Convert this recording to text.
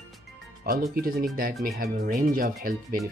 Although ketogenic diet may have a range of health benefits,